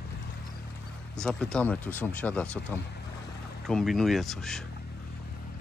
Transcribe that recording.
Zapytamy tu sąsiada, co tam kombinuje coś.